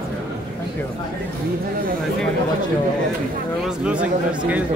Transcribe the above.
Thank you. I think I was losing first game.